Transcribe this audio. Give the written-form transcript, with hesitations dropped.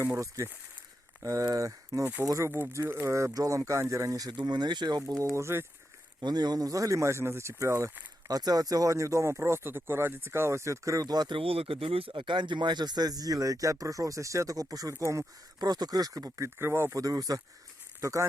Приморозки. Ну, положив був бджолам канді раніше. Думаю, навіщо його було ложити? Вони його, ну, взагалі майже не зачіпляли. А це от сьогодні вдома просто тако раді цікавості відкрив 2-3 вулика, дивлюсь, а канді майже все з'їли. Як я пройшовся ще тако по швидкому, просто кришки попідкривав, подивився, то канді.